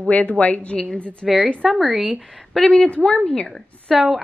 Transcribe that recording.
with white jeans. It's very summery, but I mean, it's warm here. So